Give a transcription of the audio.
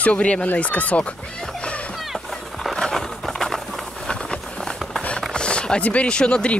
Все время наискосок. А теперь еще на дрифт.